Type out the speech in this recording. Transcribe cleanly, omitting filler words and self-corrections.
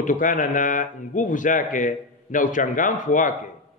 Kutokana na nguvu zake na uchangamfu wake.